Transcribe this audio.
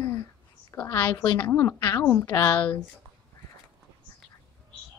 Có ai phơi nắng mà mặc áo không trời?